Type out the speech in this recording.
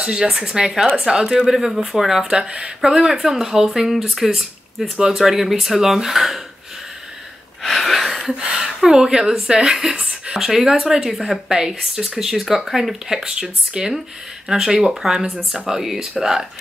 To Jessica Smejkal, so I'll do a bit of a before and after. Probably won't film the whole thing just because this vlog's already gonna be so long. From walking up the stairs. I'll show you guys what I do for her base, just because she's got kind of textured skin, and I'll show you what primers and stuff I'll use for that.